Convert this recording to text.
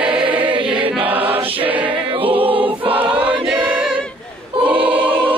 Je naše ufanje.